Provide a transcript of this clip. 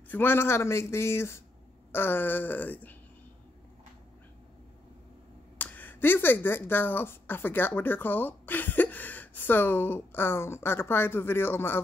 If you want to know how to make these, these like deck dials, I forgot what they're called. So I could probably do a video on my other.